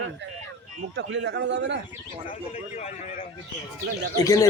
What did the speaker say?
মুখটা খুলে দেখানো যাবে না? এখানে।